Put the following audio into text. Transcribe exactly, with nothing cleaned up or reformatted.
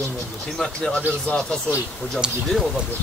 Kıymetli Ali Rıza Atasoy hocam gibi o da bir.